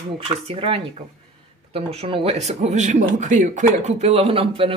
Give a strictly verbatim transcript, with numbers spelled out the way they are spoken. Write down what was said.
Жмук шестигранників, тому що нова соковижималка, яку я купила, вона в мене.